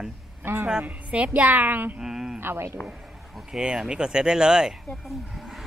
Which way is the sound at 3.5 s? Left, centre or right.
Centre.